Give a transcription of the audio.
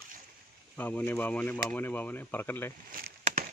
വാമോനെ വാമോനെ വാമോനെ വാമോനെ, പറക്കല്ലേ.